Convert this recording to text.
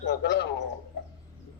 เออกำลัง